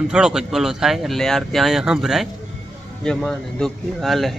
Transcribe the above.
થોડોક જ પલો થાય એટલે આરતી અહીંયા સંભળાય. જો માને ધૂપ હાલે.